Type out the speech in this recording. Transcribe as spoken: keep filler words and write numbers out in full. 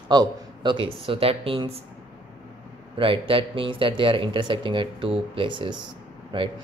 Oh, okay, so that means, right, that means that they are intersecting at two places, right?